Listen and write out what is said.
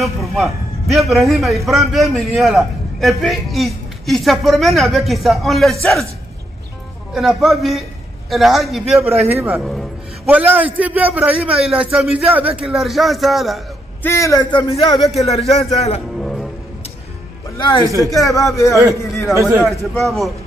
Pour moi. Bien Ibrahim, il prend 2 millions là. Et puis, il se promène avec ça. On le cherche. Il n'a pas vu El Hadji Bien Ibrahim. Voilà, ici Bien Ibrahim, il a s'amusé avec l'argent ça là. Si il a s'amusé avec l'argent ça là. Voilà, c'est que va avec lui là. Voilà, c'est pas bon.